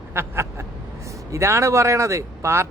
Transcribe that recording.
ഇതാണ് പറയണത്.